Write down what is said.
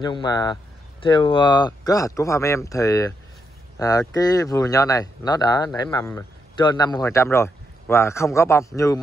Nhưng mà theo kế hoạch của farm em thì cái vườn nho này nó đã nảy mầm trên 50% rồi và không có bông như.